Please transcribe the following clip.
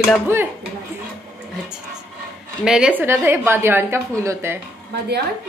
गुलाबो है? अच्छा, मैंने सुना था ये बादियान का फूल होता है। बादियान?